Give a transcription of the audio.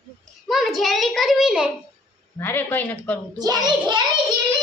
Mummy, jelly કરવી ને? મારે કઈ નથી કરવું, તું. Jelly, jelly, jelly.